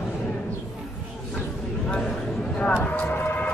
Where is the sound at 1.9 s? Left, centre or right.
Centre.